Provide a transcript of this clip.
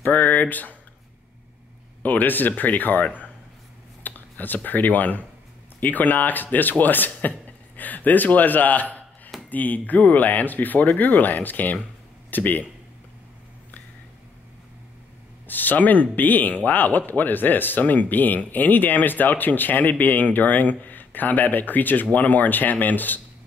Birds. Oh, this is a pretty card. That's a pretty one. Equinox. This was the Guru Lands before the Guru Lands came to be. Summon Being. Wow, what is this? Summon Being. Any damage dealt to enchanted being during combat by creatures one or more enchantments.